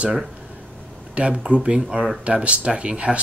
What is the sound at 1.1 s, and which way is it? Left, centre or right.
Speech, right.